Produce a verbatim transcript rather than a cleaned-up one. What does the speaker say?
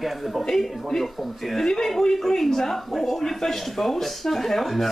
Eat, if you eat all your greens up, or all your vegetables, that helps.